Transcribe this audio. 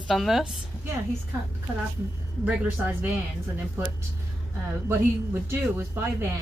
Done this? Yeah, he's cut off regular size vans and then put, what he would do was buy vans.